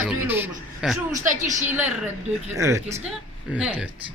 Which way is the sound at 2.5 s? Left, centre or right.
Centre.